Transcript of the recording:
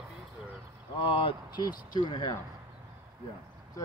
Chief's 2.5. Yeah. So.